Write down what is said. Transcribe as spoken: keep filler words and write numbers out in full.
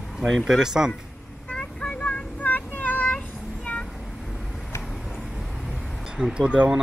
Dar e interesant. Dacă luăm toate astea. Întotdeauna.